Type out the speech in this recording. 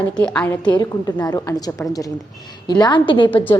ఆయన తేరుకుంటున్నారు అని చెప్పడం జరిగింది. ఇలాంటి నేపథ్యంలో.